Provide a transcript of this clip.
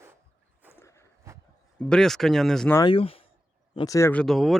Бризкання не знаю. Ну, це як вже договоримо.